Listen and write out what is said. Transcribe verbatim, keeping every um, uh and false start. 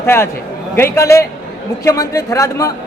થયા છે. ગઈકાલે મુખ્યમંત્રી થરાદમાં.